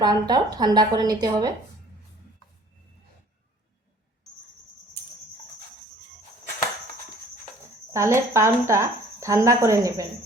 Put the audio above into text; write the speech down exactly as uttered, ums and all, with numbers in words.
পানটাও ঠান্ডা করে নিতে হবে। তালের পানটা ঠান্ডা করে নেবেন।